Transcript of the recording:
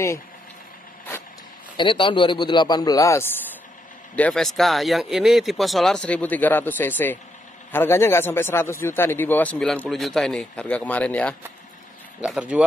Ini tahun 2018 DFSK. Yang ini tipe solar 1300 cc. Harganya nggak sampai 100 juta nih, di bawah 90 juta ini harga kemarin ya. Nggak terjual.